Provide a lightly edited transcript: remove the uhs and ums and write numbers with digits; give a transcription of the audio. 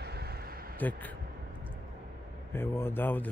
Tek evo odavde.